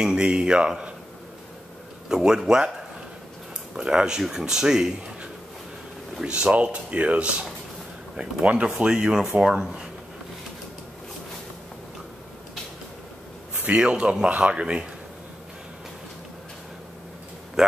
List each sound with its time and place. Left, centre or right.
0.0 s speech: centre
2.0 s speech: centre
3.7 s speech: centre
6.2 s speech: right
13.7 s speech: centre
17.6 s a sound: centre